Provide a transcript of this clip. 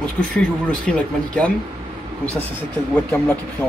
Ce que je fais, j'ouvre le stream avec ManyCam. Comme ça, c'est cette webcam là qui est prise en